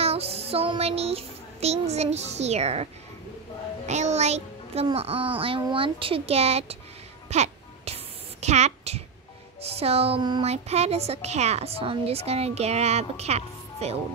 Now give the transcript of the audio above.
So many things in here. I like them all. I want to get pet cat. So my pet is a cat, so I'm just gonna grab a cat food.